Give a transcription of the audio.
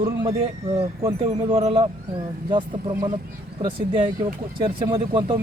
कुरुलमध्ये कोणत्या उमेदवाराला जास्त प्रमाणात प्रसिद्धी आहे किंवा चर्चेमध्ये कोणता?